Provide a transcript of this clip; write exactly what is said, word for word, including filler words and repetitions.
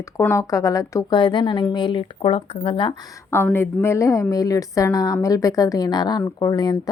ಎತ್ಕೊಂಡು ಹೋಗೋಕ್ಕಾಗಲ್ಲ, ತೂಕ ಇದೆ ನನಗೆ, ಮೇಲೆ ಇಟ್ಕೊಳ್ಳೋಕ್ಕಾಗಲ್ಲ. ಅವ್ನು ಎದ್ಮೇಲೆ ಮೇಲೆ ಇಡ್ಸೋಣ, ಆಮೇಲೆ ಬೇಕಾದರೆ ಏನಾರ ಅಂದ್ಕೊಳ್ಳಿ ಅಂತ.